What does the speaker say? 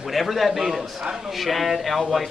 Whatever that bait is, shad, alewife,